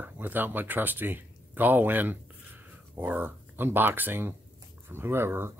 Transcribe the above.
Without my trusty Galwin or unboxing from whoever.